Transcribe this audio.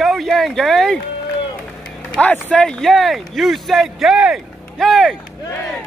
Go Yang Gang! I say Yang, you say gang! Yang!